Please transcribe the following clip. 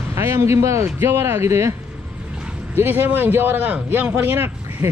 Ayam gimbal Jawara gitu ya. Jadi saya mau yang Jawara Kang, yang paling enak.